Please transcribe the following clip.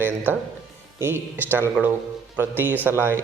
ಅಂತ. ಈ ಸ್ಟಾಲ್ಗಳು ಪ್ರತಿ ಸಲ.